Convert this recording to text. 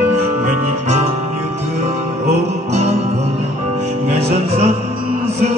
Ngài nhìn con yêu thương ôm con vào lòng, Ngài dẫn dắt.